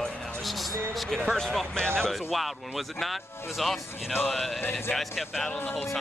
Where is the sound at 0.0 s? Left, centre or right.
Centre.